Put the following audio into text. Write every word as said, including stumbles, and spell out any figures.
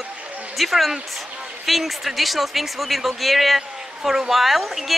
Different things, traditional things will be in Bulgaria for a while again.